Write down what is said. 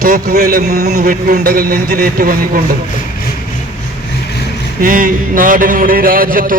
തോക്കുകളിലെ 3 വെടിയുണ്ടകൾ നെഞ്ചിലേറ്റു വാങ്ങിക്കൊണ്ട് ഈ നാടിനോട്, ഈ രാജ്യത്തോട്.